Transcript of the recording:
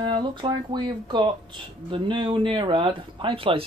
Looks like we've got the new Nerrad pipe slice.